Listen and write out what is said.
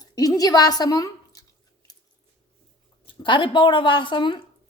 இஞ்சி வாசமும் கறி பவுடர் வாசமும்.